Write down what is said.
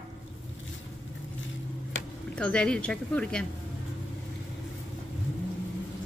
Tell Daddy to check your food again.